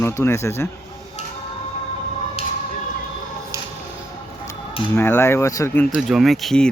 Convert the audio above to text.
নতুন এসেছে। মেলা এবছর কিন্তু জমে ক্ষীর।